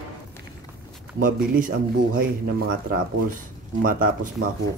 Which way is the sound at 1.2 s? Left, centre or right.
Right.